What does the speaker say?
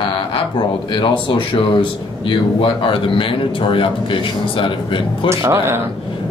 App World, it also shows you what are the mandatory applications that have been pushed down.